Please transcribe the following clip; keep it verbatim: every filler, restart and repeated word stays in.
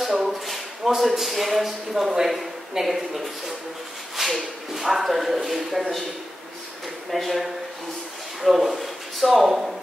So most of the students evaluate negatively. So the, after the, the internship, this measure is lower. So.